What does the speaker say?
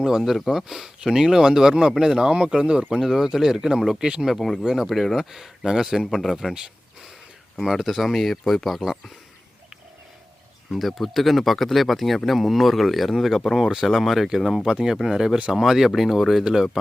வந்திருக்கோம். ஸோ நீங்களும் வந்து வரணும் அப்படின்னா இது நாமக்கல் வந்து ஒரு கொஞ்சம் தூரத்துலேயே இருக்குது. நம்ம லொக்கேஷன் மேப் உங்களுக்கு வேணும் அப்படின்னா நாங்கள் சென்ட் பண்ணுறோம் ஃப்ரெண்ட்ஸ். நம்ம அடுத்த சாமியை போய் பார்க்கலாம். இந்த புத்துக்கண்ணு பக்கத்துலேயே பார்த்தீங்க அப்படின்னா முன்னோர்கள் இறந்ததுக்கப்புறம் ஒரு சிலை மாதிரி வைக்கிறது. நம்ம பார்த்தீங்க அப்படின்னா நிறைய பேர் சமாதி அப்படின்னு ஒரு இதில் வைப்பாங்க.